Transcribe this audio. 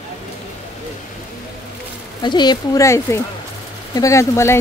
अच्छा, ये पूरा ऐसे. हे बघा, तुम्हाला.